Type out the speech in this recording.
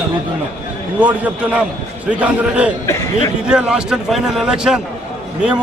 అడుగుతున్నాం. ఇంకోటి చెప్తున్నాం, శ్రీకాంత్ రెడ్డి, నీకు ఇదే last and final election. మేము.